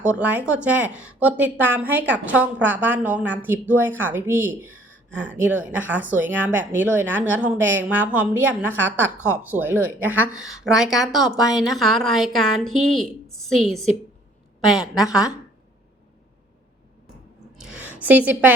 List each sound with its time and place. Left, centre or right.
0.0 s a woman's voice: centre
17.6 s a woman's voice: centre